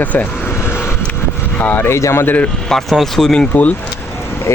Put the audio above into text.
আছে। আর এই যে আমাদের personal swimming pool.